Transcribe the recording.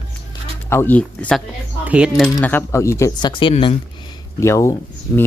เอาอีกสัก test หนึ่งนะครับ เอาอีกสักเส้นหนึ่ง เดี๋ยวมี